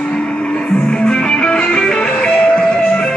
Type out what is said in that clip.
(no speech)